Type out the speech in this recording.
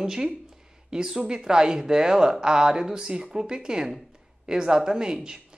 E subtrair dela a área do círculo pequeno. Exatamente.